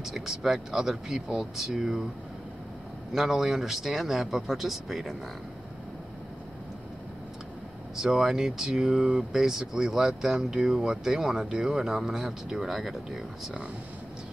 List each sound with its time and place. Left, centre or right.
0.0 s speech: centre
3.1 s speech: centre
7.9 s speech: centre